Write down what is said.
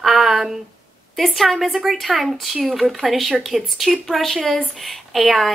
This time is a great time to replenish your kids' toothbrushes and